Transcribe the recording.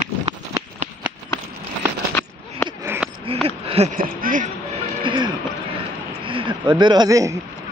వద్దు రోజీ.